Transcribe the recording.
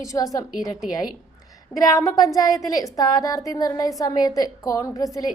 വിശ്വാസം ഇരട്ടിയായി. ഗ്രാമപഞ്ചായത്തിലെ സ്ഥാനാർത്ഥി നിർണയ സമയത്ത് കോൺഗ്രസിലെ